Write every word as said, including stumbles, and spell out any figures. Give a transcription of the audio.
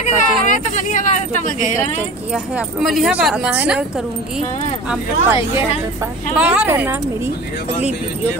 का जो है जो कुछ भी कैप्चर किया है आप लोगों के साथ शेयर करूंगी। Amrapali water park. बाहर करना मेरी अगली वीडियो।